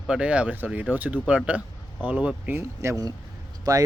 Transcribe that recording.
পাটে, সরি, এটা হচ্ছে দুপাট্টা, all over print এবং।